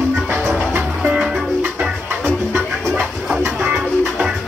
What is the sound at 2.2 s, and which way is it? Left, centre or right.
Music, right.